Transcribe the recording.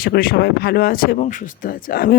আশা করি সবাই ভালো আছে এবং সুস্থ আছে। আমি।